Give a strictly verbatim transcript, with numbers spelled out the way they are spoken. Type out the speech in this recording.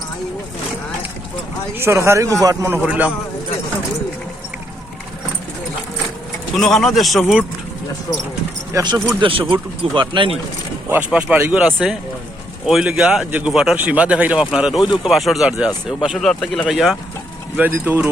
সরকারি গুফাট মনে করিলাম। কোনোখানো দেড়শো ফুট, একশো ফুট, দেড়শো ফুট গুফাট নাই নি? ও আশপাশ বাড়িঘর আছে। ওই লেগা যে গুফাটার সীমা দেখাইলাম আপনারা, ওই দুঃখ বাসর জার যে আছে, ওই বাসর জারটা কি লাগাইয়া দিত।